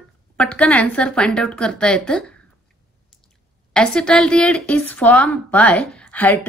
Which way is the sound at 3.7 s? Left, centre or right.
Centre.